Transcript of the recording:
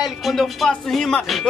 Quando eu faço rima, eu